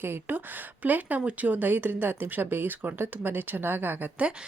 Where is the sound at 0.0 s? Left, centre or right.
Right.